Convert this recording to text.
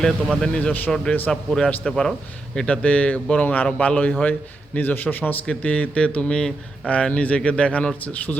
তোমাদের নিজস্ব dress up পরে আসতে পারো, এটাতে বরং আরও ভালোই হয়। নিজস্ব সংস্কৃতিতে তুমি নিজেকে দেখানোর সুযোগ।